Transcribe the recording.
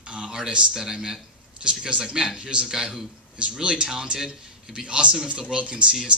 artist that I met, just because, like, man, here's a guy who is really talented. It'd be awesome if the world can see his